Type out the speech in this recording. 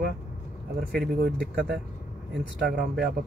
अगर फिर भी कोई दिक्कत है इंस्टाग्राम पे आप।